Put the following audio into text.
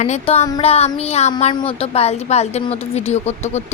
মানে তো আমি আমার মতো পালদি পালদের মতো ভিডিও করতে করতে।